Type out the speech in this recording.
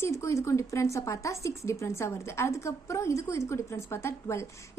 இதுக்கும் இதுக்கும் டிஃப்ரென்ஸை பார்த்தா 6 டிஃப்ரென்ஸாக வருது. அதுக்கப்புறம் இதுக்கும் இதுக்கும் டிஃப்ரென்ஸ் பார்த்தா 12.